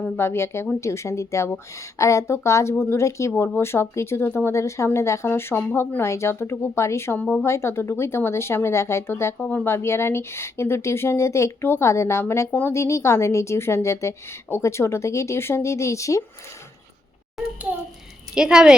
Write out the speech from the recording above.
আমি বাবিয়াকে এখন টিউশন দিতে যাবো। আর এত কাজ বন্ধুরা কি বলবো, সব কিছু তো তোমাদের সামনে দেখানো সম্ভব নয়, যতটুকু পারি সম্ভব হয় ততটুকুই তোমাদের সামনে দেখায়। তো দেখো আমার বাবিয়া রানী কিন্তু টিউশন যেতে একটুও কাঁদে না, মানে কোনো দিনই কাঁদেনি টিউশন যেতে। ওকে ছোটো থেকেই টিউশন দিয়ে দিয়েছি। কে খাবে?